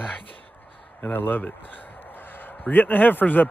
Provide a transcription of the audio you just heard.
Back, and I love it. We're getting the heifers up.